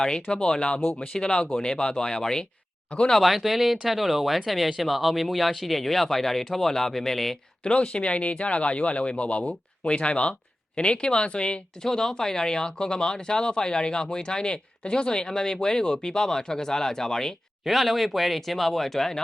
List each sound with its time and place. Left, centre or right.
0.3 s speech: centre
3.1 s speech: centre
7.6 s speech: centre
17.6 s speech: centre